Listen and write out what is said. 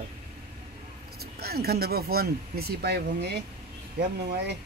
Sukhan khandaba phone ngasi paiba phangnge. Yam nungai.